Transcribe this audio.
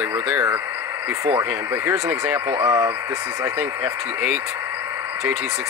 They were there beforehand. But here's an example of, this is I think FT8, JT6.